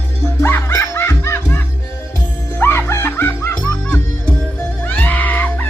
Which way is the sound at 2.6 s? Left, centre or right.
Left.